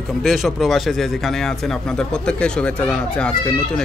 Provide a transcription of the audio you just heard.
দেশ ও প্রবাসে যে যেখানে আছেন আপনাদের প্রত্যেককে শুভেচ্ছা জানাচ্ছে আজকে নতুন।